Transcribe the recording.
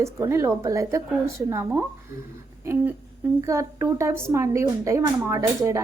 తీసుకొని లోపలైతే కూర్చున్నాము. ఇంకా 2 టైప్స్ మండి ఉంటాయి మనం ఆర్డర్ చేయడానికి.